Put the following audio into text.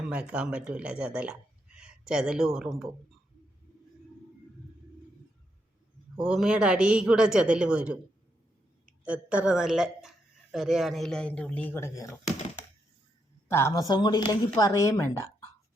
വെക്കാൻ പറ്റില്ല. ചെതലും ഉറുമ്പും. ഭൂമിയുടെ അടിയിൽ കൂടെ ചെതൽ വരും. എത്ര നല്ല പെരയാണെങ്കിലും അതിന്റെ ഉള്ളിൽ കൂടെ കയറും. താമസം കൂടി ഇല്ലെങ്കിൽ പറയുകയും വേണ്ട.